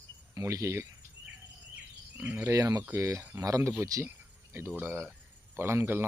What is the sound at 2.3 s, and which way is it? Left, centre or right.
Cricket, right.